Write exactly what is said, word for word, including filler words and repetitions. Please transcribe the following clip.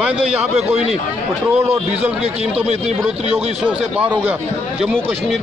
नुमाइंदे यहाँ पे कोई नहीं। पेट्रोल और डीजल की कीमतों में इतनी बढ़ोतरी हो गई, सौ से पार हो गया। जम्मू कश्मीर।